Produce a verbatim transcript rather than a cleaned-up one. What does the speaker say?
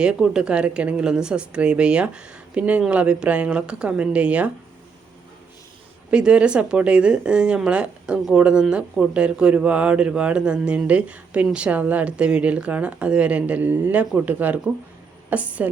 കൂട്ടുകാരൊക്കെ ആണെങ്കിൽ ഒന്ന് സബ്സ്ക്രൈബ് ചെയ്യുക. പിന്നെ നിങ്ങളെ അഭിപ്രായങ്ങളൊക്കെ കമൻറ്റ് ചെയ്യുക. അപ്പോൾ ഇതുവരെ സപ്പോർട്ട് ചെയ്ത് നമ്മളെ കൂടെ നിന്ന കൂട്ടുകാർക്ക് ഒരുപാട് ഒരുപാട് നന്ദിയുണ്ട്. അപ്പോൾ ഇൻഷാ അള്ളാ അടുത്ത വീഡിയോയിൽ കാണാം. അതുവരെ എന്റെ എല്ലാ കൂട്ടുകാർക്കും അസ്സലാം.